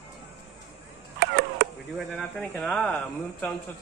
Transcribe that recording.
Video बनाते नहीं ना, मुंह चमचा।